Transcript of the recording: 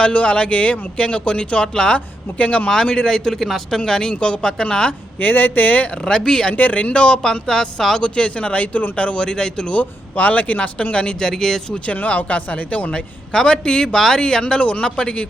అలాగే ముఖ్యంగా కొన్ని చోట్ల ముఖ్యంగా మామిడి రైతులకి నష్టం కానీ, ఇంకొక పక్కన ఏదైతే రబీ అంటే రెండవ పంట సాగు చేసిన రైతులు ఉంటారో వరి రైతులు, వాళ్ళకి నష్టం కానీ జరిగే సూచనలు అవకాశాలు అయితే ఉన్నాయి. కాబట్టి భారీ ఎండలు ఉన్నప్పటికీ.